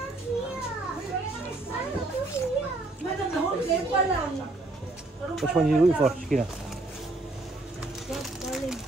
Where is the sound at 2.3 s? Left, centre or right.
Centre.